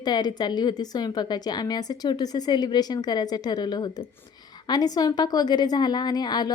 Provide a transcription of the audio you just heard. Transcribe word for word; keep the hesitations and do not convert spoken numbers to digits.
तयारी चालली होती स्वयंपाकाची. आम्ही असं छोटंसं सेलिब्रेशन करायचं ठरवलं होतं आणि स्वयंपाक वगैरे झाला आणि आलो.